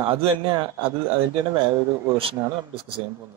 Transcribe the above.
അത് തന്നെ അതിന്റെ തന്നെ വേറൊരു വേർഷനാണ് നമ്മൾ ഡിസ്കസ് ചെയ്യാൻ പോകുന്നത്.